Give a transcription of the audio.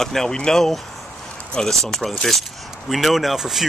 Now we know, oh, this sun's probably in the face. We know now for a few